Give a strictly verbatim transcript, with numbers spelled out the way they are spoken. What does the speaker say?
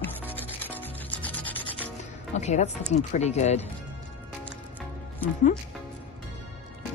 Okay, that's looking pretty good. Mm-hmm.